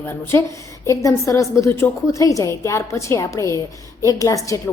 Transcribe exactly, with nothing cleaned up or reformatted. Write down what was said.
લેવાનું છે. એકદમ સરસ બધું ચોખ્ખું થઈ જાય ત્યાર પછી આપણે એક ગ્લાસ જેટલું.